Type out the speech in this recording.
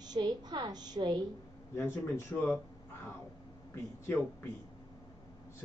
谁怕谁？杨秀敏说好比就比。